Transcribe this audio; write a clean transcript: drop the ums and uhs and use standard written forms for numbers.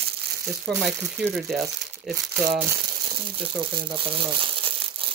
It's for my computer desk. It's, let me just open it up. I don't know.